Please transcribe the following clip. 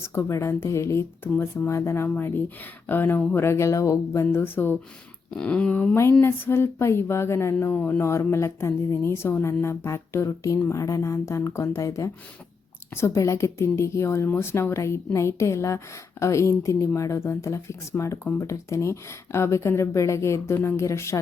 ಬೇಡ ಅಂತ ಹೇಳಿ ತುಂಬ ಸಮಾಧಾನ ಮಾಡಿ ನಾವು ಹೊರಗೆಲ್ಲ ಹೋಗಿ ಬಂದು, ಸೊ ಮೈಂಡನ್ನ ಸ್ವಲ್ಪ ಇವಾಗ ನಾನು ನಾರ್ಮಲಾಗಿ ತಂದಿದ್ದೀನಿ. ಸೊ ನನ್ನ back to routine ಮಾಡೋಣ ಅಂತ ಅಂದ್ಕೊತಾ ಇದ್ದೆ. ಸೊ ಬೆಳಗ್ಗೆ ತಿಂಡಿಗೆ ಆಲ್ಮೋಸ್ಟ್ ನಾವು ನೈಟೇ ಎಲ್ಲ ಏನು ತಿಂಡಿ ಮಾಡೋದು ಅಂತೆಲ್ಲ ಫಿಕ್ಸ್ ಮಾಡ್ಕೊಂಬಿಟ್ಟಿರ್ತೀನಿ. ಬೇಕಂದರೆ ಬೆಳಗ್ಗೆ ಎದ್ದು ನನಗೆ ರಶ್.